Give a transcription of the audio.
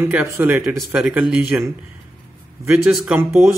Encapsulated spherical lesion which is composed